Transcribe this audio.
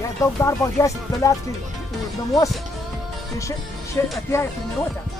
Daug darbo dėsit peletkai namuose. Tai atėjo į treniruotę.